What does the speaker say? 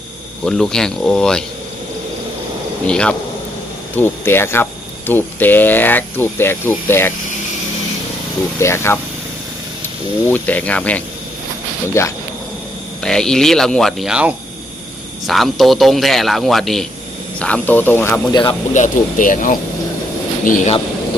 ขนลุกแฮง โอ้ย นี่ครับ ธูปแตกครับ ธูปแตก ธูปแตก ธูปแตก ธูปแตกครับ โอ้ย แตกงามแฮง เบิ่งจ้ะ แตกอีหลีละงวดนี่ เอา สามโตตรงแท้ละงวดนี่ สามโตตรงครับ เบิ่งเด้อครับ เบิ่งเด้อ ธูปแตก เอา นี่ครับ